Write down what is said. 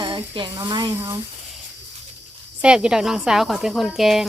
แกงหน่อไม้เฮา แซ่บอยู่ดอกน้องสาวขอยเป็นคนแกง